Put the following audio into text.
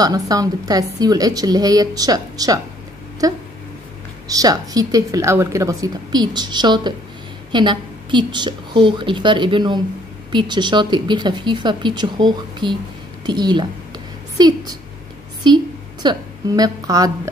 ال sound بتاع ال C وال H اللي هي تش تش ت ش، في ت في الأول كده بسيطة. Beach شاطئ، هنا peach خوخ، الفرق بينهم peach شاطئ P خفيفة، peach خوخ P تقيلة. Seat seat مقعد.